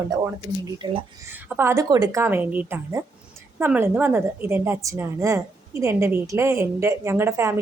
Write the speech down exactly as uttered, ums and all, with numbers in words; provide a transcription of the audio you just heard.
ഓണത്തിന് വേണ്ടിയിട്ടുള്ള. അപ്പോൾ അത് കൊടുക്കാൻ വേണ്ടിയിട്ടാണ് നമ്മളിന്ന് വന്നത്. ഇതെന്റെ അച്ഛനാണ്. ഇതെന്റെ വീട്ടിൽ എന്റെ ഞങ്ങളുടെ ഫാമിലി.